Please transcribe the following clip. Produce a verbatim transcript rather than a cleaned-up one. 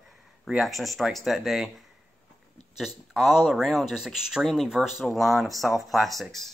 Reaction Strikes that day. Just all around, just extremely versatile line of soft plastics.